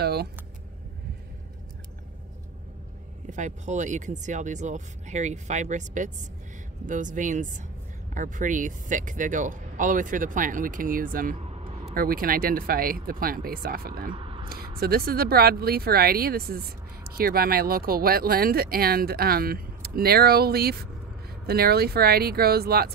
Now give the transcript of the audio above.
If I pull it, you can see all these little hairy fibrous bits. Those veins are pretty thick. They go all the way through the plant, and we can use them, or we can identify the plant based off of them. So this is the broadleaf variety. This is here by my local wetland, and narrowleaf, the narrowleaf variety grows lots